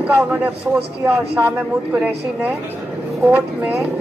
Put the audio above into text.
का उन्होंने अफसोस किया और शाह महमूद कुरैशी ने कोर्ट में।